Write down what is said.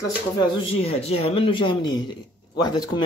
تلصقوا فيها زوج جهات، جهة من وجهه من هي، واحدة تكون.